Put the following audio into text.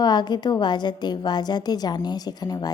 আগে তো বাজাতে বাজাতে জানে সেখানে।